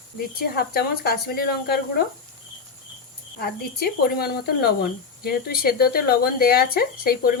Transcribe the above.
দিচ্ছি হাফ চামচ কাশ্মীরি লঙ্কার গুঁড়ো, আর দিচ্ছি পরিমাণ মতন লবণ। যেহেতু সেদ্ধতে লবণ দেওয়া আছে সেই পরিমাণ।